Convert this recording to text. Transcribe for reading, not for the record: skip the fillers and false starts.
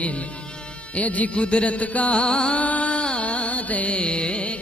ए जी कुदरत का रे।